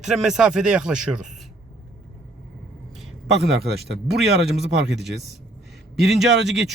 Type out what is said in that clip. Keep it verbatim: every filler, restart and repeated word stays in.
Mesafede yaklaşıyoruz. Bakın arkadaşlar, buraya aracımızı park edeceğiz. Birinci aracı geçiyoruz.